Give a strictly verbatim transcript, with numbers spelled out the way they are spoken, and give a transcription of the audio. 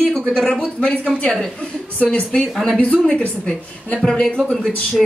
Которая работает в Мариинском театре. Соня стоит, она безумной красоты. Она поправляет локон, говорит,